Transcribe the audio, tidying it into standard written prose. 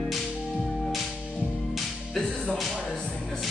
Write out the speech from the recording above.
This is the hardest thing to